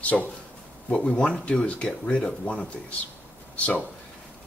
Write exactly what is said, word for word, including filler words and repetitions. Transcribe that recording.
So what we want to do is get rid of one of these. So